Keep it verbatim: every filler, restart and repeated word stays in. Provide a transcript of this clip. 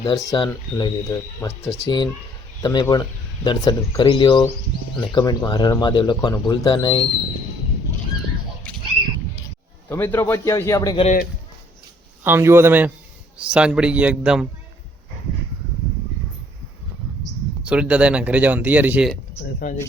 દર્શન લઈ લીધો એક મસ્ત સીન. તમે પણ દર્શન કરી લ્યો અને કમેન્ટમાં હર હર મહાદેવ લખવાનું ભૂલતા નહીં. તો મિત્રો, પહોંચી આવી છીએ આપણે ઘરે. આમ જુઓ તમે, સાંજ પડી ગઈ એકદમ. સુરજ દાદા એના ઘરે જવાની તૈયારી છે. સાંજ.